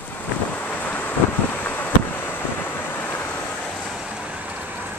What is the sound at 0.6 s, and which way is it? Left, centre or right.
Wind noise, left.